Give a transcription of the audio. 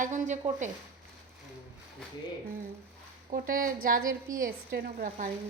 রায়গঞ্জে কোর্টে। কোর্টে জাজের পিএ স্টেনোগ্রাফার।